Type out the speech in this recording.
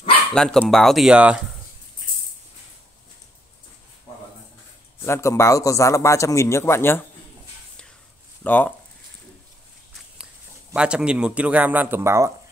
Lan cẩm báo thì lan cẩm báo có giá là 300.000 nhé các bạn nhé. Đó. 300.000 1 kg lan cẩm báo ạ.